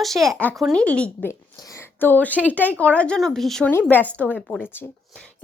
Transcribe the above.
সে এখনই লিখবে। তো সেইটাই করার জন্য ভীষণই ব্যস্ত হয়ে পড়েছি।